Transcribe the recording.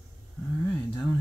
Alright, down.